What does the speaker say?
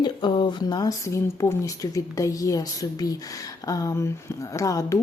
В нас він повністю віддає собі раду.